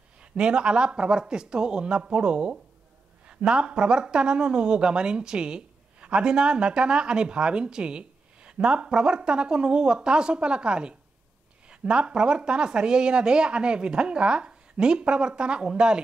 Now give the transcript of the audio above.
నేను అలా ప్రవర్తిస్తూ ఉన్నప్పుడు నా ప్రవర్తనను నువ్వు గమనించి అది నా నటన అని భావించి నా ప్రవర్తనకు నువ్వు ఒత్తాసు పలకాలి. నా ప్రవర్తన సరి అయినదే అనే విధంగా నీ ప్రవర్తన ఉండాలి.